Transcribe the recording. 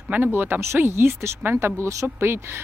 В мене було там що їсти, щоб в мене там було що пити.